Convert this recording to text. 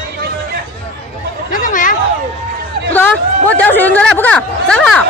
那怎么样？不动，我掉水过来不搞，站好。